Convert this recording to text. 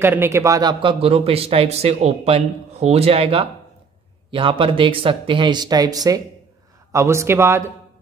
करने के बाद आपका ग्रुप इस टाइप से ओपन हो जाएगा, यहाँ पर देख सकते हैं इस टाइप से। अब उसके बाद